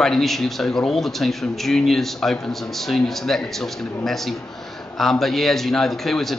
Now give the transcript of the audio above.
Great initiative, so we've got all the teams from juniors, opens and seniors, so that in itself is going to be massive. But yeah, as you know, the Kiwis are